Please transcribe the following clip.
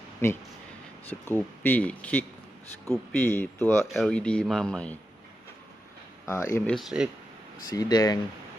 นี่สกูปปี้คลิกสกูปปี้ตัว LED มาใหม่MSX สีแดง